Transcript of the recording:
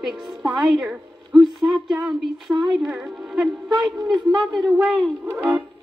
Big spider who sat down beside her and frightened Miss Muffet away.